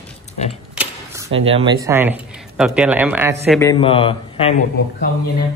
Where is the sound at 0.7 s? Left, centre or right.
Centre.